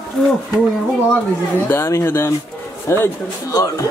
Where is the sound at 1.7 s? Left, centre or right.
Left.